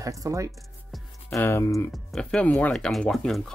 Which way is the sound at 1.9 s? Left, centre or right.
Centre.